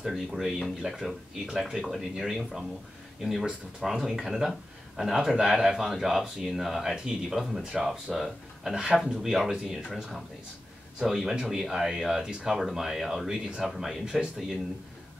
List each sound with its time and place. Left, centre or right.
0.0 s speech: centre
11.0 s speech: centre